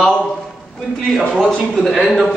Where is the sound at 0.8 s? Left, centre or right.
Centre.